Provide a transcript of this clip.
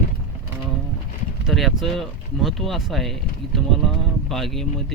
तर याचं महत्त्व असं आहे की तुम्हाला बागेमध्ये.